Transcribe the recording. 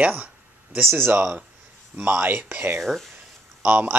Yeah, this is my pair. I